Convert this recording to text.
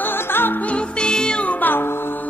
Tóc phiêu bồng.